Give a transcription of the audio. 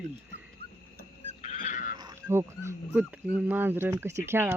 हो, कुत्री मांजरन कशी खेळा.